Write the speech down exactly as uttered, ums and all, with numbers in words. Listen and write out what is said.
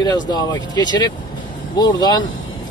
Biraz daha vakit geçirip buradan.